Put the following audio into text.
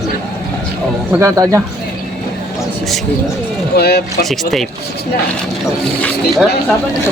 Magkano tayo niya? 68.